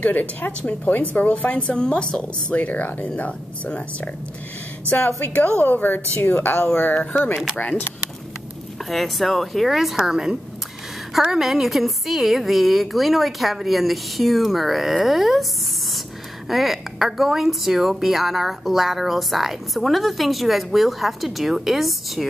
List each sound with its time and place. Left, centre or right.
0.0 s a woman's voice: left
2.5 s speech: left
4.8 s speech: left
6.9 s a woman's voice: left
8.8 s a woman's voice: centre
16.4 s a woman's voice: centre